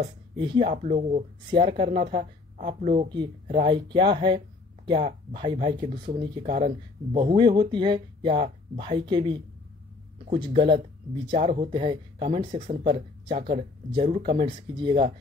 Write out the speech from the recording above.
बस यही आप लोगों को शेयर करना था। आप लोगों की राय क्या है? क्या भाई भाई के दुश्मनी के कारण बहुएं होती है या भाई के भी कुछ गलत विचार होते हैं? कमेंट सेक्शन पर जाकर जरूर कमेंट्स कीजिएगा।